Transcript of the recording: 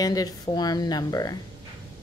Form number.